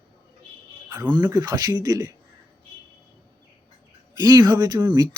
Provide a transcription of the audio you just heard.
আর অন্যকে ফাঁসিয়ে দিলে। এইভাবে তুমি মিথ্যে।